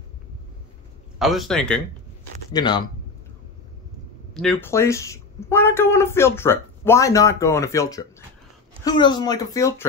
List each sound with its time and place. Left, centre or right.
1.2 s speech: centre
2.5 s speech: centre
4.3 s speech: centre